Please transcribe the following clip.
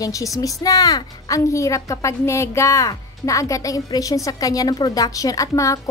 Chismis na, ang hirap kapag nega na agad ang impression sa kanya ng production at mga